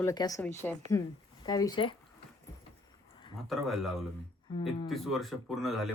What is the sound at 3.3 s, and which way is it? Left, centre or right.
Speech, centre.